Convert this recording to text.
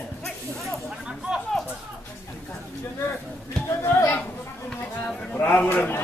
Μπράβο, ρε.